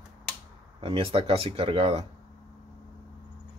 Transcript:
La mía está casi cargada.